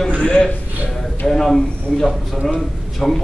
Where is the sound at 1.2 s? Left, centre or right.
Centre.